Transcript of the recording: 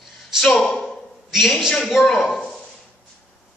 So, the ancient world